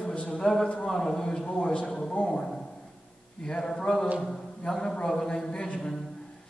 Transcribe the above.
Was the 11th one of those boys that were born. He had a brother, younger brother named Benjamin.